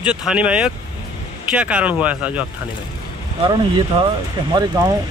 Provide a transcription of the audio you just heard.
जो थाने में आए, क्या कारण हुआ ऐसा जो आप थाने में आए? कारण ये था कि हमारे गांव